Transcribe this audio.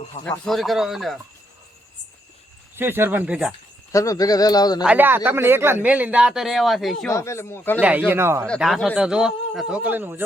નકર ચોરી કરવા ઓલ્યા. શું સરપંચ ભેગા? સરપંચ ભેગા વહેલા આવતો. અલ્યા, તમને એકલા જ મેલીને દાંત રહેવા છે શું? અલ્યા, એનો ડાસો તો જો. ના, ધોકો લઈને હું.